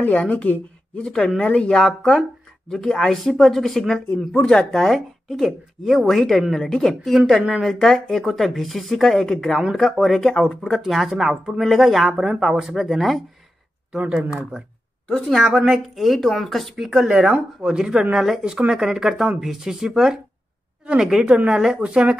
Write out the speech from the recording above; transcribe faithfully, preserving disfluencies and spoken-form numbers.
यानी कि ये जो टर्मिनल है ये आपका जो कि आईसी पर जो कि सिग्नल इनपुट जाता है, ठीक है, ये वही टर्मिनल है, ठीक है। तीन टर्मिनल मिलता है, एक होता है वीसीसी का, एक ग्राउंड का और एक आउटपुट का। तो यहाँ से हमें आउटपुट मिलेगा, यहाँ पर हमें पावर सप्लाई देना है दोनों टर्मिनल पर। दोस्तों यहाँ पर मैं एक एट ओम्स का स्पीकर ले रहा हूँ, पॉजिटिव टर्मिनल है, इसको मैं कनेक्ट करता हूँ वीसीसी पर। जो नेगेटिव टर्मिनल है उसे हमें।